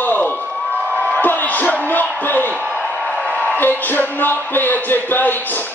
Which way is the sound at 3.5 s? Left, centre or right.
Left.